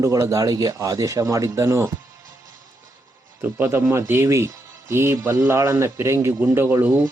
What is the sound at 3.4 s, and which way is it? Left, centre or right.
Speech, right.